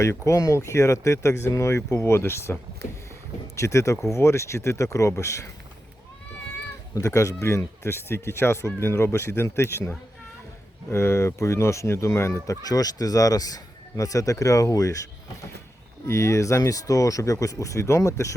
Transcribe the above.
Якого, мол, хера ти так зі мною поводишся? Чи ти так говориш, чи ти так робиш? Ну ти кажеш, блін, ти ж стільки часу, блін, робиш ідентичне по відношенню до мене. Так чого ж ти зараз на це так реагуєш? І замість того, щоб якось усвідомити, що